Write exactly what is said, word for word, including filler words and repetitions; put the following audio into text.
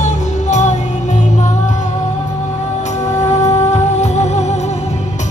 愛未晚。